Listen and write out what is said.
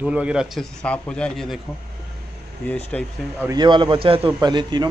धूल वगैरह अच्छे से साफ़ हो जाए। ये देखो ये इस टाइप से, और ये वाला बचा है तो पहले तीनों।